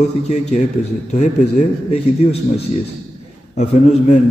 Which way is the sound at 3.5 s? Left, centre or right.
Left.